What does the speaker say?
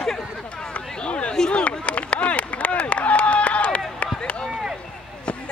Nice, nice.